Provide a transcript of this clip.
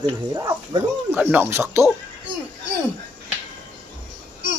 Hirap. Ganun. Kana mo sakto.